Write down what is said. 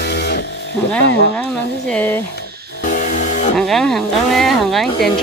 Hàng gắng nó sẽ hàng gắng tiền.